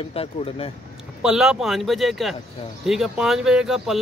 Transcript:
तक उड़ना है? पल्ला 5 बजे का है। अच्छा। ठीक है, 5 बजे का पल्ला।